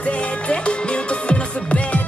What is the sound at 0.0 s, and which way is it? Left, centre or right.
Music, left.